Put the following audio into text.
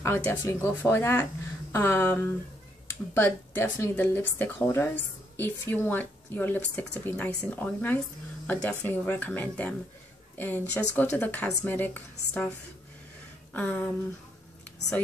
I'll definitely go for that. But definitely the lipstick holders, if you want your lipstick to be nice and organized, I'll definitely recommend them. And just go to the cosmetic stuff. So.